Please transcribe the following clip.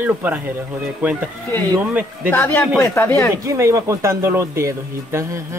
Para hacer eso de cuenta. Sí. Y yo me, está bien, pues, está bien. Desde aquí me iba contando los dedos y.